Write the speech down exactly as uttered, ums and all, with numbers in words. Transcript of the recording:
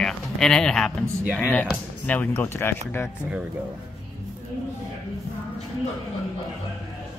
Yeah, and it happens. Yeah, and it happens. Then we can go to the extra deck. So here we go.